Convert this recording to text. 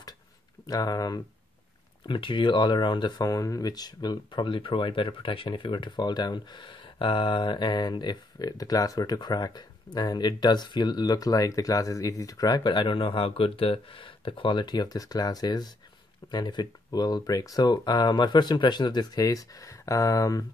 material all around the phone, which will probably provide better protection if it were to fall down and if the glass were to crack. And it does look like the glass is easy to crack, but I don't know how good the quality of this glass is and if it will break. So my first impressions of this case,